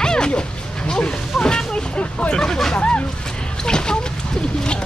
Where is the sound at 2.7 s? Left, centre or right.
Left.